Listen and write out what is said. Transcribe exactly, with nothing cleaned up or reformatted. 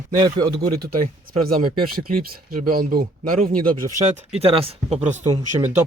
Najlepiej od góry tutaj sprawdzamy pierwszy klips, żeby on był na równi, dobrze wszedł. I teraz po prostu musimy.